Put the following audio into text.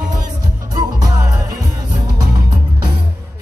Do paraíso.